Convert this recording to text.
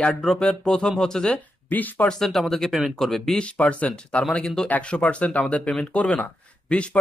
এয়ারড্রপের প্রথম হচ্ছে যে 20% আমাদেরকে পেমেন্ট করবে, 20%, তার মানে কিন্তু 100% আমাদের পেমেন্ট করবে না, 20।